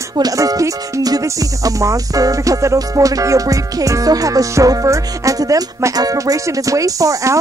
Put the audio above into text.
When others peek, do they see a monster? Because I don't sport an eel briefcase or have a chauffeur. And to them, my aspiration is way far out.